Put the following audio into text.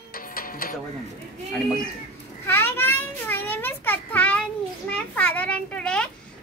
तुझ्या जवळ जाऊन बोल. आणि मग Hi guys, my name is Katha and he's my father, and today